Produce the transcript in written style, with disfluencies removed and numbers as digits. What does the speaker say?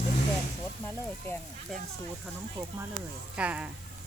แป้งสดมาเลยแป้งสูตรขนมครกมาเลย ค่ะ